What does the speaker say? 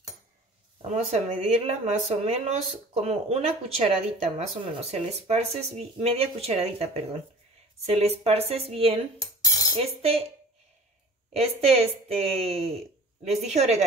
Vamos a medirla más o menos como una cucharadita, más o menos. Se le esparces, media cucharadita, perdón. Se le esparces bien. Les dije.